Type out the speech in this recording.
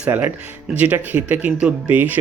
Salad, যেটা খেতে কিন্তু বেশ।